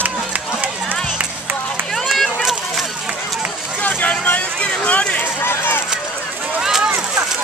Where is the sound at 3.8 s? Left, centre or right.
Left.